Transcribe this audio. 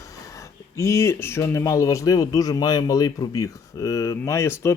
І, що немало важливо, дуже має малий пробіг. Має 100.